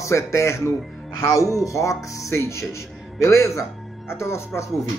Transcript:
Eterno Raul Rock Seixas. Beleza? Até o nosso próximo vídeo.